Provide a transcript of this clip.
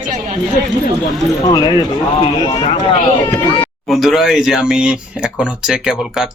বন্ধুরা, এই যে আমি এখন হচ্ছে কেবল কার।